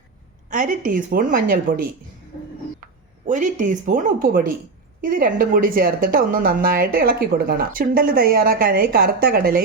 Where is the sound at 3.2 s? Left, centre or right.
Right.